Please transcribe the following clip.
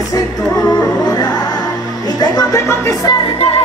Cintura y tengo que conquistarte.